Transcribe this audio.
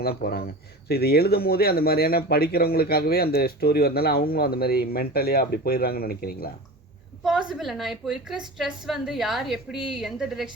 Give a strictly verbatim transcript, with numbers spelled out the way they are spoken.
தான் போகிறாங்க. ஸோ இதை எழுதும் போதே அந்த மாதிரியான படிக்கிறவங்களுக்காகவே அந்த ஸ்டோரி வந்தாலும் அவங்களும் அந்த மாதிரி மென்டலியாக அப்படி போயிடுறாங்கன்னு நினைக்கிறீங்களா? பாசிபிள் அண்ணா. இப்போ இருக்கிற ஸ்ட்ரெஸ் வந்து யார் எப்படி எந்த டிரெக்ஷன்.